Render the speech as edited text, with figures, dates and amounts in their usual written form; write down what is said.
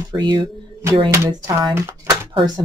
for you during this time, personally.